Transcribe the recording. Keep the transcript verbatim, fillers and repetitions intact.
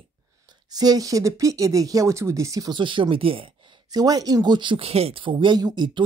Say she the P A dey hear wetin we dey see for social media. Say why him go chook head for where Yul Edochie.